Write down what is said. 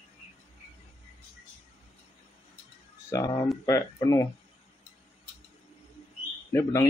Sampai penuh. Ini benangnya.